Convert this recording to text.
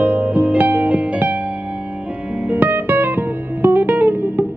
(no speech)